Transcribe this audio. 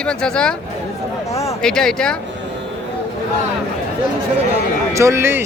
দিবেন চাচা? এটা 40।